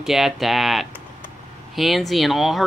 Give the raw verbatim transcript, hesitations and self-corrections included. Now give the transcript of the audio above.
At that. Hansy in all her